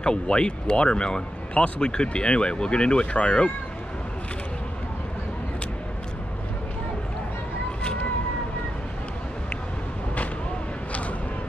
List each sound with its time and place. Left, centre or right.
0.0 s speech: left
7.8 s vehicle: left
10.9 s vehicle: left